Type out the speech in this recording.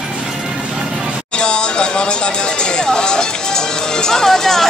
Tak máme tam nějaké.